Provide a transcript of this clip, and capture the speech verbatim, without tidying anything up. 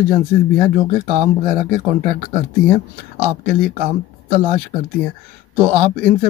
Agencies भी हैं जो कि काम वगैरह के कॉन्ट्रैक्ट करती हैं, आपके लिए काम तलाश करती हैं, तो आप इनसे।